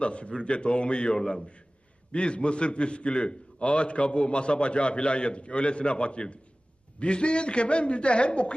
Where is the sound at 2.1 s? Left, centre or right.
Left.